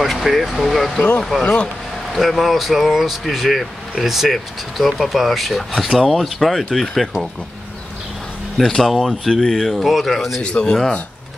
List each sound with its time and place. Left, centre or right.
0.0 s vehicle: centre
0.6 s speech: centre
1.4 s speech: left
2.1 s speech: centre
8.5 s speech: centre
10.4 s speech: centre